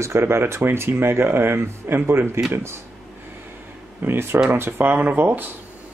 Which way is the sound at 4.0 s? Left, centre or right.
Right.